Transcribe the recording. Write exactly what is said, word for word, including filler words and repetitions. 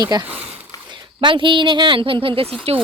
นี่ก็ บางทีในห้านเพิ่นเพิ่นก็สิจู